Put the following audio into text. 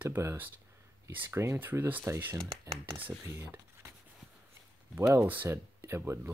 To burst. He screamed through the station and disappeared. "Well," said Edward.